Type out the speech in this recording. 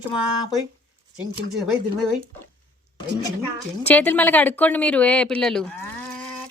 పోయి చింగ్ చింగ్ చింగ్ పోయి దీని మీద పోయి చింగ్ చింగ్. చేతులు మళ్ళీ కడుక్కోండి మీరు, ఏ పిల్లలు.